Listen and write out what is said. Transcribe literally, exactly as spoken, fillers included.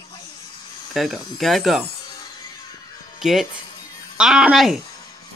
Gotta go. Gotta go. Get army!